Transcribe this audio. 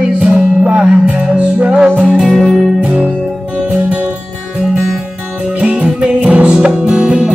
Up White House Road. Keep me strutting in my